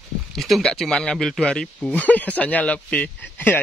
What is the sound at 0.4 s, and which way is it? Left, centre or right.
Speech, centre.